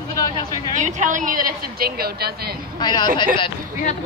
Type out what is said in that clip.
The doghouse right here. You telling me that it's a dingo doesn't. I know, that's what I said. We had the